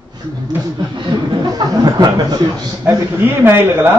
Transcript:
Heb ik hier mijn hele relatie.